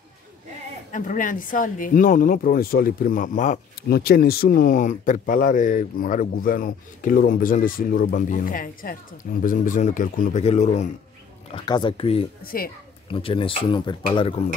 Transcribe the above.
È un problema di soldi? No, non ho problema di soldi prima, ma non c'è nessuno per parlare, magari il governo, che loro hanno bisogno del loro bambino. Ok, certo. Non hanno bisogno di qualcuno, perché loro a casa qui non c'è nessuno per parlare con loro.